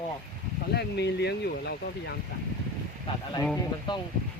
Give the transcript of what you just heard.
ตอนแรกมีเลี้ยงอยู่เราก็พยายามตัดอะไรที่มันต้อง